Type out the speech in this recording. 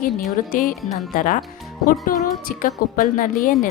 ನಿವೃತ್ತಿ ನಂತರ ಹುಟ್ಟೂರು ಚಿಕ್ಕಕೊಪ್ಪಲ್ನಲ್ಲಿಯೇ.